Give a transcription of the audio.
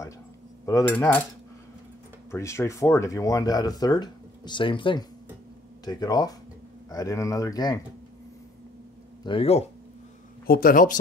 But other than that, pretty straightforward. If you wanted to add a third, same thing. Take it off, add in another gang. There you go. Hope that helps.